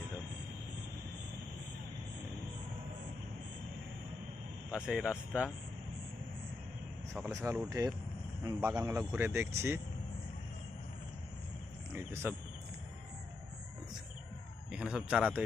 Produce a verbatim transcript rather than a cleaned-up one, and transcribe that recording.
পাশে এই রাস্তা। সকালে সকাল উঠে বাগানগুলো ঘুরে দেখছি। এই যে সব এখানে সব চারা তৈরি।